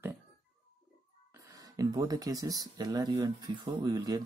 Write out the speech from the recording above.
10. In both the cases, LRU and FIFO, we will get